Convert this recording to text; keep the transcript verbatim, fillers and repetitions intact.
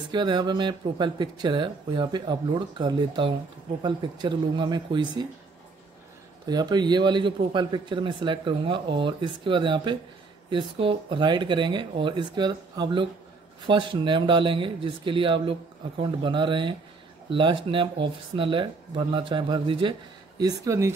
इसके बाद यहाँ पे मैं प्रोफाइल पिक्चर है वो यहाँ पे अपलोड कर लेता हूँ। तो प्रोफाइल पिक्चर लूँगा मैं कोई सी, तो यहाँ पे ये वाली जो प्रोफाइल पिक्चर मैं सिलेक्ट करूँगा और इसके बाद यहाँ पे इसको राइट करेंगे और इसके बाद आप लोग फर्स्ट नेम डालेंगे जिसके लिए आप लोग अकाउंट बना रहे हैं। Last name optional है, भरना चाहें भर दीजिए। इसके बाद नीचे।